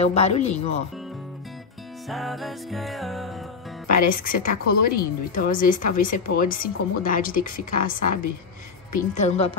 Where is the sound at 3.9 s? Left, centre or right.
Left.